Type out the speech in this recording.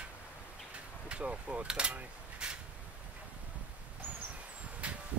It's all four ties.